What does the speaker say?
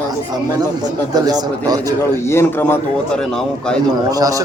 ಹಾಗೂ ಸಂಬಂಧಪಟ್ಟ ಪ್ರಜಾಪ್ರತಿನಿಧಿಗಳು ಏನು ಕ್ರಮ ತಗೋತಾರೆ, ನಾವು ಕಾಯ್ದು ನೋಡೋಣ.